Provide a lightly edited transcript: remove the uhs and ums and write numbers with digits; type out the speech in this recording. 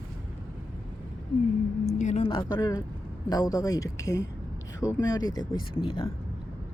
얘는 아가를 나오다가 이렇게 소멸이 되고 있습니다.